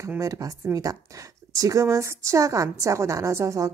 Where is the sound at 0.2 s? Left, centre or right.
Right.